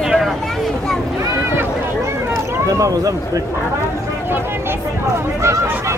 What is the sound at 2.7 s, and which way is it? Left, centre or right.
Speech, right.